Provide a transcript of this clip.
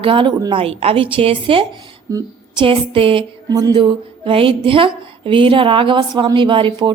మార్గాలు ఉన్నాయి. అవి చేస్తే ముందు వైద్య వీర రాఘవస్వామి వారి.